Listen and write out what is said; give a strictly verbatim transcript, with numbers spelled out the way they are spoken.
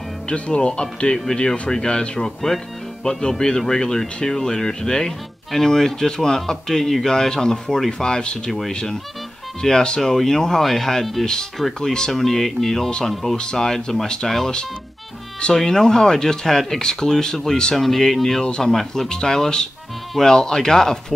Just a little update video for you guys real quick, but there'll be the regular two later today. Anyways, just want to update you guys on the forty-five situation. So yeah, so you know how I had just strictly seventy-eight needles on both sides of my stylus? So you know how I just had exclusively seventy-eight needles on my flip stylus? Well, I got a